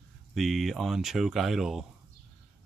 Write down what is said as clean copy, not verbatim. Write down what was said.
The on choke idle.